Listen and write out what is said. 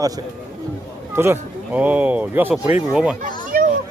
아가씨. 도전. 오, you are so brave woman.